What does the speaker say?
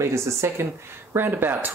Meters a second, round about.